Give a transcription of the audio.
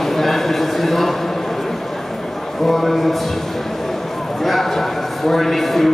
Fans diese Saison. Und ja, freue mich zu.